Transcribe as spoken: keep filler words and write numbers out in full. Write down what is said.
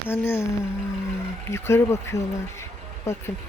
Ana, yukarı bakıyorlar. Bakın.